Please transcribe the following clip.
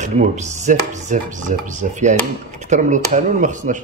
نخدموه بزاف بزاف بزاف بزاف، يعني أكثر من القانون ما خصناش.